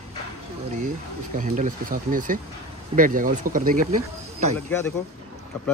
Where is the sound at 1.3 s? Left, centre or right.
Right.